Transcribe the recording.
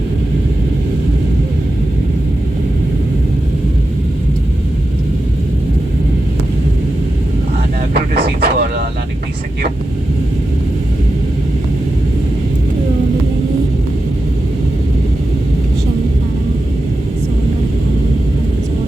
And crew to seats for landing, please. Thank you. റോഡിലിനി ക്ഷമിക്കണം. Sound.